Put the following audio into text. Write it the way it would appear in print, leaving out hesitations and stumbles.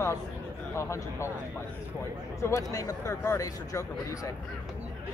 About 100 colors by this point. So what's the name of the third card, Ace or Joker? What do you say?